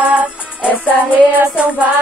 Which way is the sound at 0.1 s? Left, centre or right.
Right.